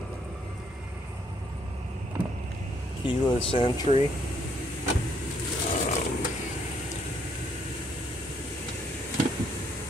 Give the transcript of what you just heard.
Keyless entry.